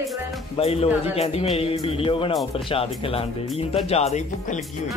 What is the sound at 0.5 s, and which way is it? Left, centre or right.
A man's voice, centre.